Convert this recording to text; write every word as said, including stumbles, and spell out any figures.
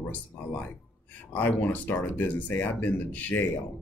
The rest of my life. I want to start a business. Hey, I've been to jail.